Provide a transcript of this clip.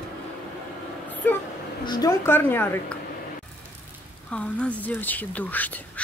Все, ждем корнярык. А у нас, девочки, дождь.